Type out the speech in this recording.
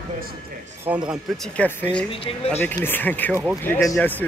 Prendre un petit café avec les 5 euros que j'ai gagné à ce